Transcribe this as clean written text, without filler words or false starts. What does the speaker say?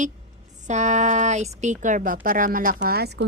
Sa speaker ba para malakas. Kung